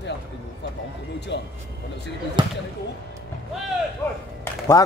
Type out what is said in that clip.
Theo tình huống phát bóng của đội trưởng huấn luyện viên Trần Anh Tú. Pha.